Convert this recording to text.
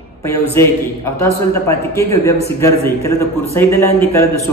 په یو ځای کې، او تاسو دلته پاتې کېږئ او بیا پسې ګرځئ، کله د کرسۍ د لاندې، کله د.